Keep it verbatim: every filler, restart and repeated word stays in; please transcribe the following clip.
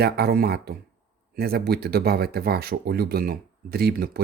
Для аромату не забудьте додати вашу улюблену дрібну